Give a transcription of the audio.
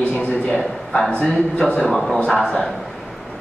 新世界，反之就是网路杀神。